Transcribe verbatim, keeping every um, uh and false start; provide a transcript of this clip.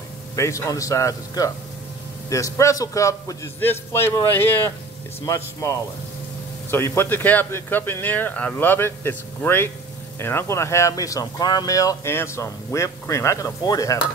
Based on the size of the cup. The espresso cup, which is this flavor right here, it's much smaller. So you put the cap, cup in there. I love it. It's great. And I'm gonna have me some caramel and some whipped cream. I can afford to have